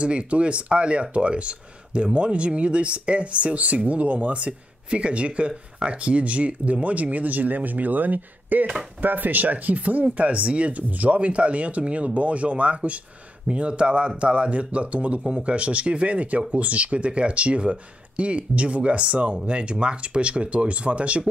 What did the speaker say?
Leituras aleatórias. Demônio de Midas é seu segundo romance. Fica a dica aqui de Demônio de Midas, de Lemos Milani. E para fechar aqui, fantasia, jovem talento, menino bom, João Marcos. Menino tá lá dentro da turma do Como Caixas que Vendem, que é o curso de escrita criativa e divulgação, né, de marketing para escritores do Fantástico.